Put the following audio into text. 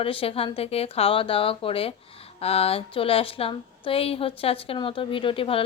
সেখান থেকে খাওয়া দাওয়া করে চলে আসলাম। তো এই হচ্ছে আজকের মতো। ভিডিওটি ভালো।